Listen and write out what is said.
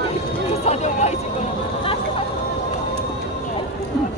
Because otherwise you're gonna.